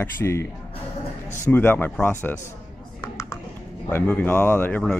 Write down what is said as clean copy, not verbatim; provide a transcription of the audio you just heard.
Actually smooth out my process by moving a lot of the Evernote